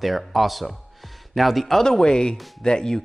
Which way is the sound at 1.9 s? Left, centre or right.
Centre.